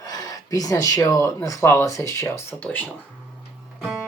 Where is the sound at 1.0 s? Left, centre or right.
Left.